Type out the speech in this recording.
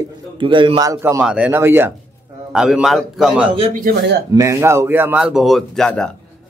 क्योंकि अभी माल कम आ रहा है ना भैया, अभी माल कम हो गया, पीछे महंगा हो गया माल बहुत ज्यादा।